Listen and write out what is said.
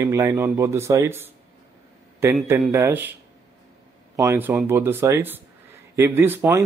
Line on both the sides, 10 10 dash points on both the sides. If these points